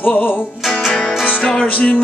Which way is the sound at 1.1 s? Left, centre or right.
Centre.